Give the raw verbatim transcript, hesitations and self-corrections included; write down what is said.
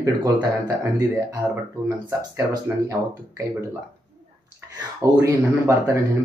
ಹಿಡ್ಕೊಳ್ತಾರೆ ಅಂತ ಅಂದಿದೆ. ಆದ್ರೆ ಬಟ್ಟು ನನ್ನ ಸಬ್ಸ್ಕ್ರೈಬರ್ಸ್ ನನಗೆ ಯಾವತ್ತೂ ಕೈ ಬಿಡಲ್ಲ. ಅವ್ರಿಗೆ ನನ್ನ ಬರ್ತಡೇ ನೆನಪು.